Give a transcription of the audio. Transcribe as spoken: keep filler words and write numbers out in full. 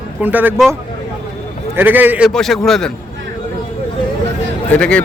কোনটা দেখবো? এটাকে এই পাশে ঘুরে দেন, এটাকে।